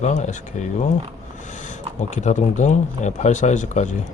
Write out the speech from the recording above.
SKU, 뭐 기타 등등, 예, 파일 사이즈까지.